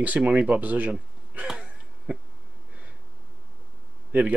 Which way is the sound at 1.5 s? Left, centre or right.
Centre.